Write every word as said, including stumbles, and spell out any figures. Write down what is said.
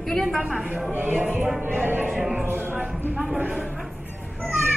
Julian, mama.